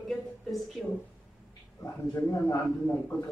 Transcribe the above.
Forget the skill. إحنا جميعنا عندنا القدرة.